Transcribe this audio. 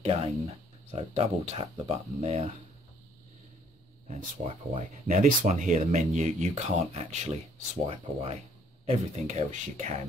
Again. So double tap the button there and swipe away. Now this one here, the menu, you can't actually swipe away. Everything else you can.